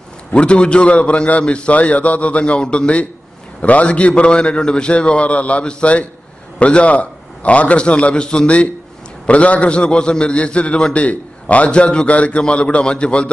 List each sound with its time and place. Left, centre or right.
0.3 s a man's voice: left